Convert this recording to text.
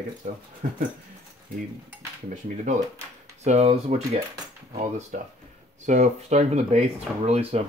It, so he commissioned me to build it. So this is what you get, all this stuff. So starting from the base, it's really simple.